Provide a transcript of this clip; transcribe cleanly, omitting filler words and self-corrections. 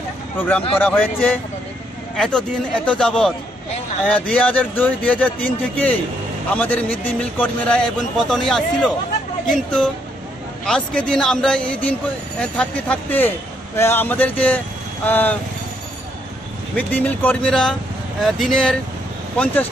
Programme করা হয়েছে। এতদিন এত যাবৎ 2002, 2003 থেকেই আমাদের mid day meal কর্মীরা এবং পতনই আসছিল, কিন্তু আজকে দিন আমরা এই দিন থাকতে থাকতে আমাদের যে mid day meal কর্মীরা দিনের 50